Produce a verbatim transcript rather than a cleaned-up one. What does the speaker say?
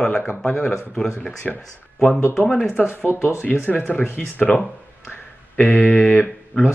Para la campaña de las futuras elecciones. Cuando toman estas fotos y hacen este registro, eh, lo